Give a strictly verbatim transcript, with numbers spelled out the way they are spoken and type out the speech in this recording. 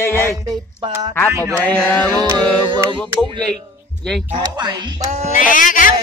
Gì? Hát một cái bún gì? Gì? Nè.